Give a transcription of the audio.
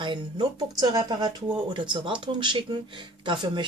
Ein Notebook zur Reparatur oder zur Wartung schicken. Dafür möchte